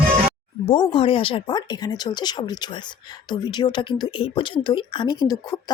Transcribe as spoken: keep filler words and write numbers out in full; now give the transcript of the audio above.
বউ ঘরে আসার পর এখানে চলছে সব রিচুয়ালস। তো ভিডিওটা কিন্তু এই পর্যন্তই। আমি কিন্তু খুব।